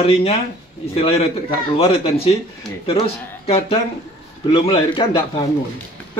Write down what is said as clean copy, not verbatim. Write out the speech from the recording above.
Harinya istilahnya gak keluar retensi, terus kadang belum melahirkan tidak bangun.